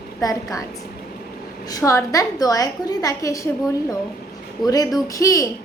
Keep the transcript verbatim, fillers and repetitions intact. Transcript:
তার কাজ। সর্দার দয়া করে তাকে এসে বলল, ওরে দুঃখী।